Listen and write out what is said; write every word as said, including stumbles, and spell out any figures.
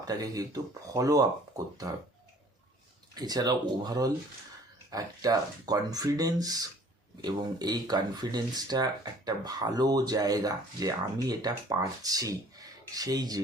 আপনাকে কিন্তু follow up করতে হবে। এছাড়াও ওভারঅল একটা কনফিডেন্স এবং এই কনফিডেন্সটা একটা ভালো জায়গা যে আমি এটা পারছি, সেই।